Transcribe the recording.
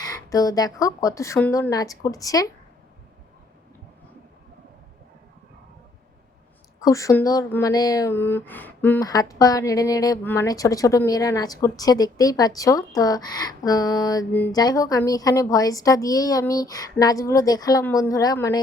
তো দেখো কত সুন্দর নাচ করছে, খুব সুন্দর মানে হাত পা নেড়ে নেড়ে মানে ছোট ছোট মেয়েরা নাচ করছে, দেখতেই পাচ্ছ। তো যাই হোক, আমি এখানে ভয়েসটা দিয়েই আমি নাচগুলো দেখালাম বন্ধুরা, মানে।